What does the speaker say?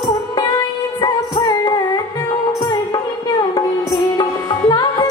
पुण्याईचं फळ 9 महिन्यांनी घेणे. लाज.